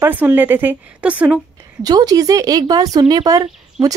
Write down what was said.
पर सुन लेते थे। तो सुनो, जो चीज़ें एक बार सुनने पर मुझे।